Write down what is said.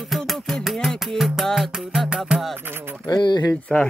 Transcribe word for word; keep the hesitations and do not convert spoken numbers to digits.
Tudo que vier que tá tudo acabado. Eita!